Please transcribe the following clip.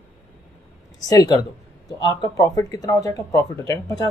Cell कर दो, तो आपका प्रॉफिट कितना हो जाएगा, प्रॉफिट हो जाएगा 50।